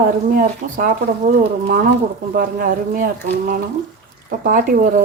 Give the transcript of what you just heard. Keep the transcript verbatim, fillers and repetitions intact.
அருமையாக இருக்கும். சாப்பிடும்போது ஒரு மணம் கொடுக்கும் பாருங்கள், அருமையாக இருக்கும் அந்த மணம். இப்போ பாட்டி ஒரு.